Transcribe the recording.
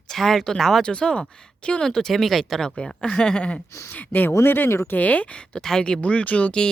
잘 또 나와줘서 키우는 또 재미가 있더라고요. 네, 오늘은 이렇게 또 다육이 물주기.